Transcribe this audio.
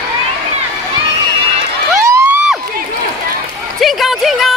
进攻，进攻！